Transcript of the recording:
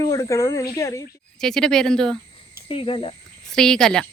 കൊടുക്കണമെന്ന് എനിക്കറിയത്തില്ല. ചേച്ചിയുടെ പേരെന്തുവാ? ശ്രീകല. ശ്രീകല.